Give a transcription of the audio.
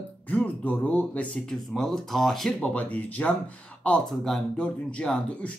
Gürdoru ve 8 numaralı Tahir Baba diyeceğim. Altılı Ganyan'ın 4. ayağında 3